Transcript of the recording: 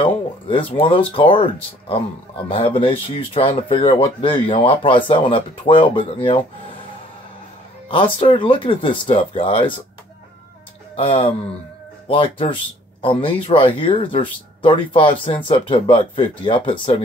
This is one of those cards. I'm having issues trying to figure out what to do. You know, I priced that one up at 12, but, you know, I started looking at this stuff, guys. Like there's, on these right here, there's 35 cents up to $1.50. I put 70.